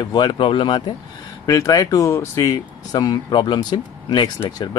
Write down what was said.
Word problem आते हैं। Will try to see some problems in next lecture.